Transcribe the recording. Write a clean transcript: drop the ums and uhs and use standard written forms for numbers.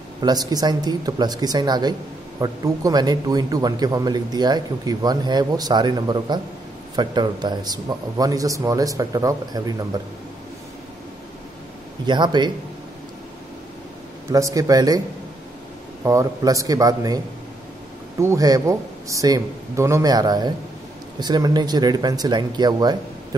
Plus की sign थी तो प्लस की साइन आ गई, और 2 को मैंने 2 इंटू 1 के फॉर्म में लिख दिया है क्योंकि 1 है वो सारे नंबरों का फैक्टर होता है। 1 is the smallest factor of every number. यहाँ पे प्लस के पहले और प्लस के बाद में 2 है वो सेम दोनों में आ रहा है, इसलिए मैंने नीचे रेड पेन से लाइन किया हुआ है। तो